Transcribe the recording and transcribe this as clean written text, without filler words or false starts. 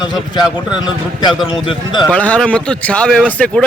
ಸ್ವಲ್ಪ ಚಹಾ ಕೊಟ್ಟರೆ ಅನ್ನೋದು ತೃಪ್ತಿ ಆಗ್ತಾರೆ ಅನ್ನೋ ಉದ್ದೇಶದಿಂದ. ಫಲಹಾರ ಮತ್ತು ಚಹಾ ವ್ಯವಸ್ಥೆ ಕೂಡ.